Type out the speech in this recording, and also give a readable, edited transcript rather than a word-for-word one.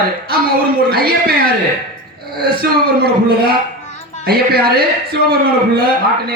ஆமா, அவரும் போட்டு. ஐயப்பன் யாரு? சிவபெருமான புள்ளதான். ஐயப்பன் யாரு? சிவபெருமான புள்ள. மாட்டு.